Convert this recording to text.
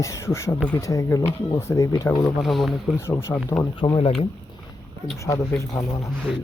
সুস্বাদু পিঠা হয়ে গেল। গোসের এই পিঠাগুলো বানানো অনেক পরিশ্রম সাধ্য, অনেক সময় লাগে, কিন্তু স্বাদও বেশ ভালো, আলহামদুলিল্লাহ।